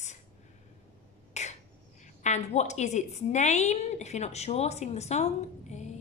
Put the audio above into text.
K. And what is its name? If you're not sure, sing the song.